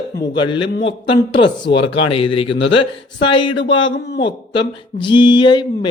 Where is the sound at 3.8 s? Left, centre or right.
Left.